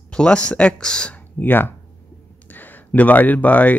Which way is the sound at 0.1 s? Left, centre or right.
Centre.